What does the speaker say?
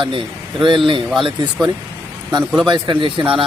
20,000ని వాళ్ళే తీసుకొని నన్ను కుల బహిష్కరణ చేసి నానా.